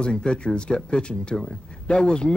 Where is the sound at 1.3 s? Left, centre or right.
Centre.